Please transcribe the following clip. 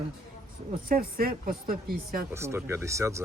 Оце все по 150 По теж. 150 за.